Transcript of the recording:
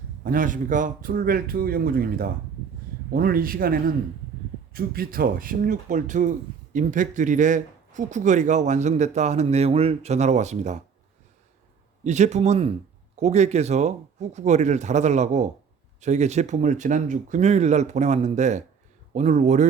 안녕하십니까. 툴벨트 연구중입니다. 오늘 이 시간에는 주피터 16V 임팩 드릴의 후크걸이가 완성됐다 하는 내용을 전하러 왔습니다. 이 제품은 고객께서 후크걸이를 달아달라고 저에게 제품을 지난주 금요일 날 보내왔는데 오늘 월요일